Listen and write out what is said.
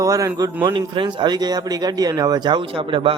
સવારે good morning friends, આવી ગઈ આપણી ગાડી અને હવે જવું છે આપણે બહાર.